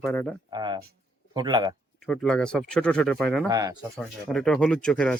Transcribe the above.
পায়রাটা। হ্যাঁ, ঠোঁট লাগা। ঠোঁট লাগা, সব ছোট ছোট পায়রা না? হ্যাঁ, সব ছোট ছোট। আর এটা হলুদ চোখের আছে।